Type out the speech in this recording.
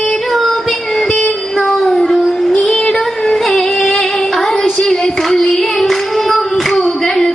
തിരുബിന്ദിന്നൊരുങ്ങിടുന്നേ. അർശിലെ പുലിയെങ്കും പുകൾ.